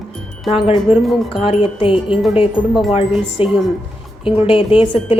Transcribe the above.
நாங்கள் விரும்பும் காரியத்தை எங்களுடைய குடும்ப வாழ்வில் செய்யும். எங்களுடைய தேசத்தில்.